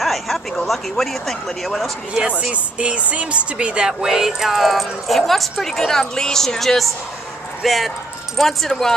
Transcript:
Happy-go-lucky. What do you think, Lydia? What else can you tell us? Yes, he seems to be that way. He walks pretty good on leash. Yeah. Just that once in a while.